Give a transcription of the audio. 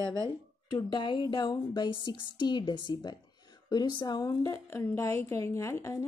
Level to die down by 60 decibel. ഒരു sound ഉണ്ടായിക്കഴിഞ്ഞാൽ അതിന്.